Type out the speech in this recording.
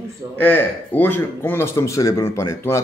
É, hoje, como nós estamos celebrando o Panetone,